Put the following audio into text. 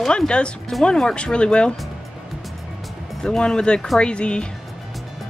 The one works really well. The one with the crazy